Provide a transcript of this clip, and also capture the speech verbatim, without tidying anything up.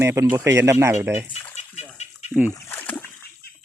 แน่เพิ่นบ่เคยเห็นดำนาแบบใด อืม